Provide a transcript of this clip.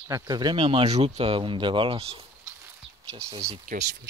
Dacă vremea mă ajută undeva la, ce să zic eu,